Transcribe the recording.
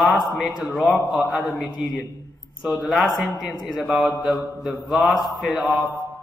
Vase, metal, rock or other material. So the last sentence is about the vase fell off.